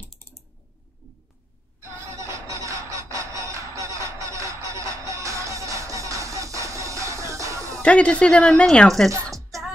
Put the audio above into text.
Do I get to see them in many outfits?